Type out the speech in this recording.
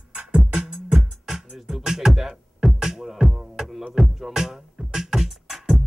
Just duplicate that with another drum line.